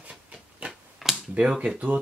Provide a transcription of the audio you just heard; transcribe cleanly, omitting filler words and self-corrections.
Veo que tú